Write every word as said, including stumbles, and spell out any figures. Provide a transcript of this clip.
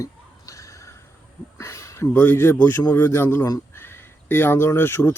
এই যে বৈষম্য বিরোধী আন্দোলন, এই আন্দোলনের শুরু।